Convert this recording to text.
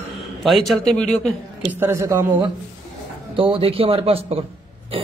तो आइए चलते हैं वीडियो पे, किस तरह से काम होगा। तो देखिए हमारे पास पकड़ो।